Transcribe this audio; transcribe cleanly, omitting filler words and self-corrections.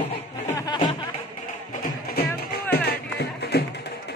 Tempo में बैठ गए।